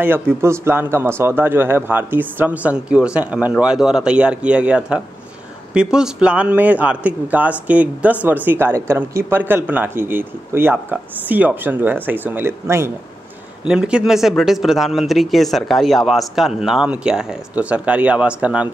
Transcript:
यह people's plan का मसौदा जो है भारतीय श्रम संघ की ओर से MN Roy द्वारा तैयार किया गया था। पीपुल्स प्लान में आर्थिक विकास के एक 10 वर्षीय कार्यक्रम की परिकल्पना की गई थी। तो ये आपका सी ऑप्शन जो है सही सुमेलित नहीं है। निम्नलिखित में से ब्रिटिश प्रधानमंत्री के सरकारी आवास का नाम क्या है? तो सरकारी आवास का नाम